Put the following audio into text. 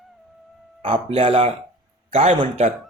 आपल्याला काय म्हणतात?